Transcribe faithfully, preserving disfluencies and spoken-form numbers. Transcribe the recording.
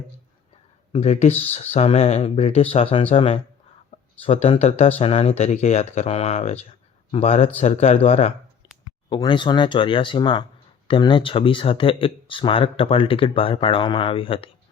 British સામે British શાસન સામે સ્વતંત્રતા સેનાની તરીકે યાદ કરવામાં આવે છે. ભારત સરકાર દ્વારા ઓગણીસો ને ચોર્યાસીમાં તેમને છબી સાથે એક સ્મારક ટપાલ ટિકિટ બહાર પાડવામાં આવી હતી.